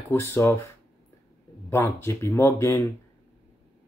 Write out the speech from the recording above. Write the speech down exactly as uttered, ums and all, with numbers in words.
Microsoft, Bank J P Morgan.